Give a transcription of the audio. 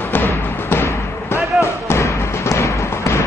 Paco.